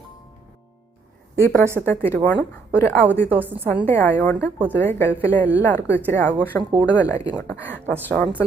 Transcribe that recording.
ഈ പ്രാവശ്യത്തെ തിരുവോണം ഒരു അവധി ദിവസം സൺഡേ ആയതുകൊണ്ട് പൊതുവേ ഗൾഫിലെ എല്ലാവർക്കും ഇച്ചിരി ആഘോഷം കൂടുതലായിരിക്കും കേട്ടോ. റെസ്റ്റോറൻറ്റ്സിൽ.